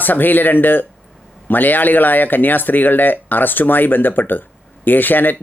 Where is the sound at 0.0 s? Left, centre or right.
Left.